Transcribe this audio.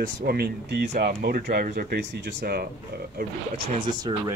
These motor drivers are basically just a transistor array.